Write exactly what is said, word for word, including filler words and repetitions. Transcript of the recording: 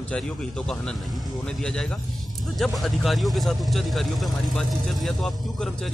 कर्मचारियों के हितों का हनन नहीं होने दिया जाएगा। तो जब अधिकारियों के साथ, उच्च अधिकारियों पे हमारी बातचीत चल रही है, तो आप क्यों कर्मचारी